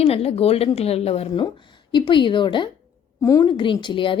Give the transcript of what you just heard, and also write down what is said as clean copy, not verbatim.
நல்லா கோல்டன் கலரில் வரணும். இப்போ இதோட 3 க்ரீன் சில்லி, அதே.